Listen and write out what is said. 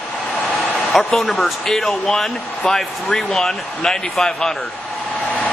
Our phone number is 801-531-9500.